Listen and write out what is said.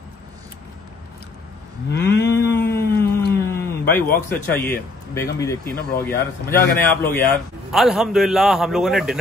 भाई वॉक से अच्छा ये है, बेगम भी देखती है ना ब्लॉग यार, समझा करें आप लोग यार। अल्हम्दुलिल्लाह हम लोगों ने डिनर।